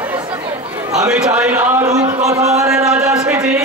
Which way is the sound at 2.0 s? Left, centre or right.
Right.